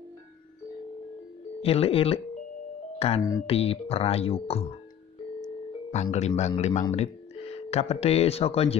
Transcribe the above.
Elek-elek kanthi prayoga. Panglimbang 5 menit kapethik saka.